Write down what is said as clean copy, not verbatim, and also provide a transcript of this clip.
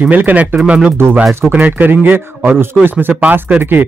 Female connector में हम लोग दो वायर्स को कनेक्ट करेंगे और उसको इसमें से पास करके।